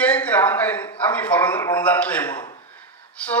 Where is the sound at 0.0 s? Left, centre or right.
Centre.